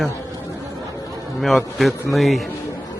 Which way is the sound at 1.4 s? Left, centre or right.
Centre.